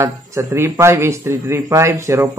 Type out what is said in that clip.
Sa 35 is 335, 05.